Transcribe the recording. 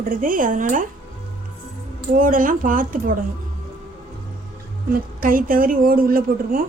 போடுறது, அதனால் ஓடெல்லாம் பார்த்து போடணும். நம்ம கை தவறி ஓடு உள்ளே போட்டுருவோம்.